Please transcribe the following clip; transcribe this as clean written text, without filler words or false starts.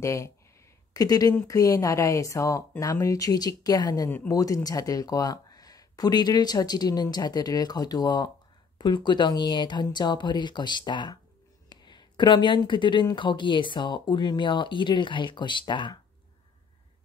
그들은 그의 나라에서 남을 죄짓게 하는 모든 자들과 불의를 저지르는 자들을 거두어 불구덩이에 던져 버릴 것이다. 그러면 그들은 거기에서 울며 이를 갈 것이다.